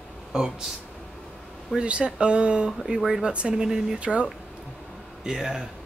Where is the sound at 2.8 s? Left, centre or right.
Centre.